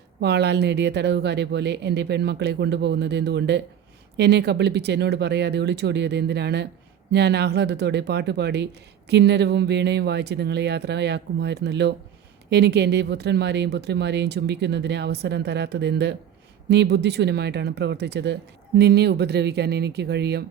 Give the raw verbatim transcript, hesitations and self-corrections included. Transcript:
വാളാൽ നേടിയ തടവുകാരെ പോലെ എന്റെ പെൺമക്കളെ കൊണ്ടുപോകുന്നത് എന്തുകൊണ്ട്? എന്നെ കബളിപ്പിച്ച് എന്നോട് പറയാതെ ഒളിച്ചോടിയത് എന്തിനാണ്? ഞാൻ ആഹ്ലാദത്തോടെ പാട്ടുപാടി കിന്നരവും വീണയും വായിച്ച് നിങ്ങളെ യാത്രയാക്കുമായിരുന്നല്ലോ. എനിക്ക് എന്റെ പുത്രന്മാരെയും പുത്രിമാരെയും ചുംബിക്കുന്നതിന് അവസരം തരാത്തതെന്ത്? നീ ബുദ്ധിശൂന്യമായിട്ടാണ് പ്രവർത്തിച്ചത്. നിന്നെ ഉപദ്രവിക്കാൻ എനിക്ക് കഴിയും.